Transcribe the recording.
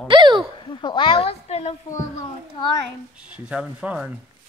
Boo! I was been for a long time. She's having fun.